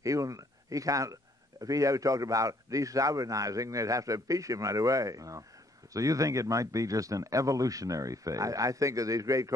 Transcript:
He can't, if he ever talked about desovereignizing, they'd have to impeach him right away. Well, so you think it might be just an evolutionary phase? I think that these great